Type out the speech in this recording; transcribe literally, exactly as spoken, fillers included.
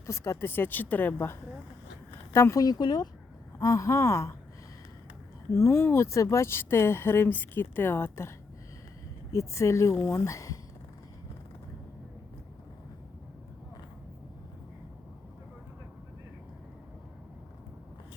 Спускатися чи треба? Там фунікульор? Ага. Ну, це, бачите, Римський театр. І це Ліон.